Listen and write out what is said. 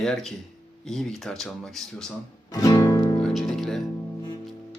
Eğer ki iyi bir gitar çalmak istiyorsan öncelikle